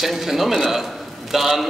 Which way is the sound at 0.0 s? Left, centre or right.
Centre.